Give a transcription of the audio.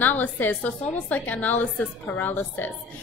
Analysis. So it's almost like analysis paralysis.